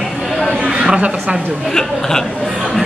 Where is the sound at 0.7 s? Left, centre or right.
Right.